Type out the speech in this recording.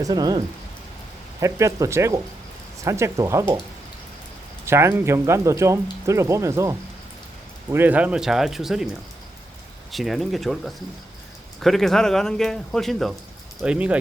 에서는 햇볕도 쬐고 산책도 하고 자연경관도 좀 둘러보면서 우리의 삶을 잘 추스리며 지내는 게 좋을 것 같습니다. 그렇게 살아가는 게 훨씬 더 의미가.